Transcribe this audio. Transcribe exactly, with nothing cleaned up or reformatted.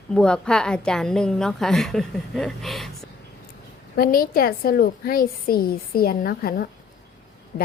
บวกพระอาจารย์หนึ่งเนาะค่ะ วันนี้จะสรุปให้สี่เซียนเนาะค่ะเนาะ